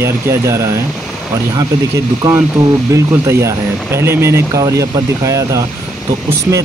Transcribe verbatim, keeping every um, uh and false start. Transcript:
तैयार किया जा रहा है। और यहाँ पे देखिए दुकान तो बिल्कुल तैयार है। पहले मैंने कांवरिया पथ दिखाया था तो उसमें।